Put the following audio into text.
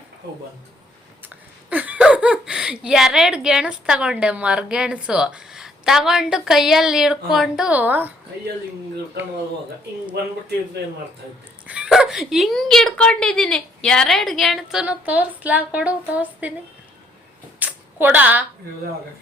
ಹೋಗ್ ಬಂತು. ಎರಡು ಗೆಣಸು ತಗೊಂಡೆ, ಮರ್ಗೆಣಸು ತಗೊಂಡು ಕೈಯಲ್ಲಿ ಹಿಡ್ಕೊಂಡು. ಕೈಯಲ್ಲಿ ಹಿಂಗ್ ಹಿಡ್ಕೊಂಡು ಹೋಗುವಾಗ ಹಿಂಗ್ ಬಂದ್ಬಿಟ್ಟಿದ್ರೆ ಏನ್ ಮಾಡ್ತಾ ಇದ್ದೆ? ಹಿಂಗ್ ಹಿಡ್ಕೊಂಡಿದ್ದೀನಿ ಎರಡು ಗೆಣಸುನು. ತೋರ್ಸ್ಲಾ? ಕೊಡು, ತೋರಿಸ್ತೀನಿ, ಕೊಡ. ಇವಾಗ.